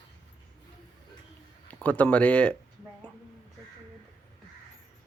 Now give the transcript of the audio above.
ಕೊತ್ತಂಬರಿ.